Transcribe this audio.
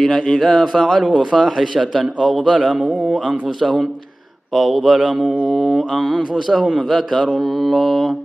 إذا فعلوا فاحشة أو ظلموا أنفسهم ذكروا الله.